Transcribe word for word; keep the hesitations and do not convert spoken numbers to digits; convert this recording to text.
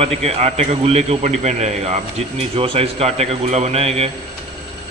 के आटे के गुल्ले के ऊपर डिपेंड रहेगा, आप जितनी जो साइज़ का आटे का गुल्ला बनाएंगे।